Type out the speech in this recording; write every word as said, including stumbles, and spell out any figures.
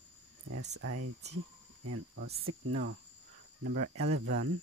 S I G N O, signo. Number eleven.